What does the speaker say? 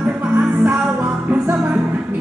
Maasawa. Unsa man?